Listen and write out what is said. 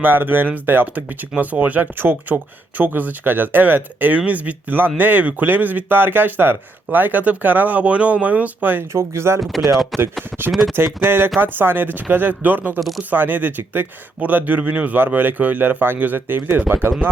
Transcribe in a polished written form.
Merdivenimizi de yaptık. Bir çıkması olacak. Çok çok çok hızlı çıkacağız. Evet, evimiz bitti. Lan ne evi? Kulemiz bitti arkadaşlar. Like atıp kanala abone olmayı unutmayın. Çok güzel bir kule yaptık. Şimdi tekneyle kaç saniyede çıkacak? 4.9 saniyede çıktık. Burada dürbünümüz var. Böyle köylüleri falan gözetleyebiliriz. Bakalım ne